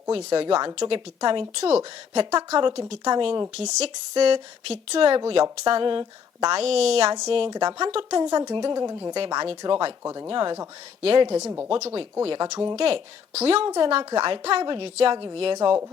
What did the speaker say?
먹고 있어요. 요 안쪽에 비타민 2, 베타카로틴, 비타민 B6, B12, 엽산, 나이아신, 그다음 판토텐산 등등등등 굉장히 많이 들어가 있거든요. 그래서 얘를 대신 먹어주고 있고, 얘가 좋은 게 부형제나 그 R타입을 유지하기 위해서.